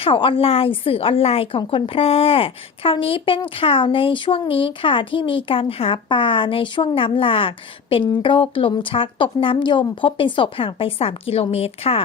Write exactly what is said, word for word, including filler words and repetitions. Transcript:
ข่าวออนไลน์ สื่อออนไลน์ของคนแพร่ ข่าวนี้เป็นข่าวในช่วงนี้ค่ะที่มีการหาปลาในช่วงน้ำหลาก เป็นโรคลมชักตกน้ำยม พบเป็นศพห่างไป สาม กิโลเมตรค่ะ